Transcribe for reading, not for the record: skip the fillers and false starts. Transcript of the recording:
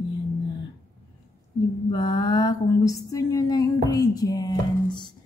Yan na. Diba? Kung gusto nyo ng ingredients,